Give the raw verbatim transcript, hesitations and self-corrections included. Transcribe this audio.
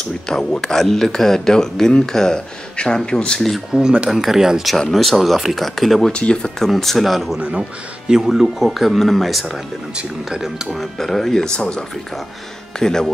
ይታወቃል። ግን ከሻምፒዮንስ ሊጉ መጠንከር ያልቻልነው የሳውዝ አፍሪካ ክለቦች እየፈተኑን ስላልሆነ ነው። ይህ ሁሉ ኮከብ ምንም አይሰራልንም ሲሉም ተደምጦ ነበረ የሳውዝ አፍሪካ ክለቦች።